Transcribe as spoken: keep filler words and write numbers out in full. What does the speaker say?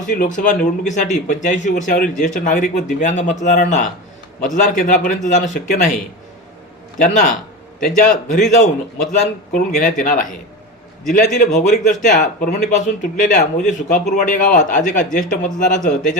लोकसभा निवडणुकीसाठी पंच्याऐंशी वर्षावरील ज्येष्ठ नागरिक व दिव्यांग मतदारांना मतदान केंद्रापर्यंत जाणं शक्य नाही, त्यांना त्यांच्या घरी जाऊन मतदान करून घेण्यात येणार आहे. जिल्ह्यातील भौगोलिकदृष्ट्या परभणीपासून तुटलेल्या मौजे सुकापूरवाडी या गावात आज एका ज्येष्ठ मतदाराचं त्याच्या.